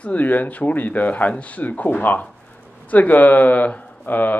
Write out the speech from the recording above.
字元处理的函式库哈，这个。